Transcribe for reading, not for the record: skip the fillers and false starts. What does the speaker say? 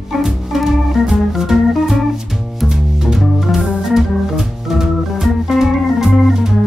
(no speech)